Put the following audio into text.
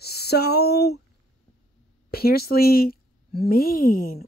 So piercingly mean.